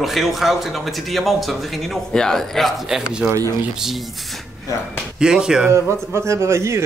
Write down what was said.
Geel goud en dan met die diamanten, want die ging die nog. Ja, echt, echt bizar, jongen. Je ziet. Ja. Jeetje. Wat hebben wij hier?